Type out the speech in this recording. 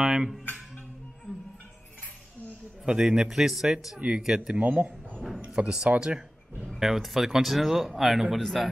For the Nepalese set, you get the momo. For the starter. For the continental, I don't know what is that.